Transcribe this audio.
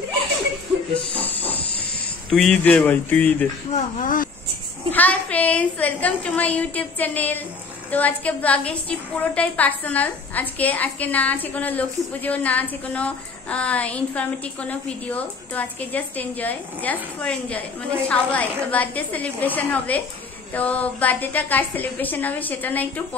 তুই দে ভাই, তুই দে। Hi friends, welcome to my YouTube channel. তো আজকে ব্লগ এসেছি পুরোটাই পার্সোনাল। আজকে আজকে না আছে কোনো লক্ষ্মী পুজো, না আছে কোনো ইনফরমেটিভ কোনো ভিডিও। তো আজকে just enjoy, just for enjoy, মানে সবাই বার্থডে সেলিব্রেশন হবে। তো বার্থডেটা কার সেলিব্রেশন হবে সেটা না একটু।